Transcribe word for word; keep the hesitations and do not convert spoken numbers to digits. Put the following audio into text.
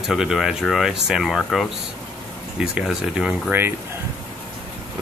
Toga Doadrioi, San Marcos. These guys are doing great.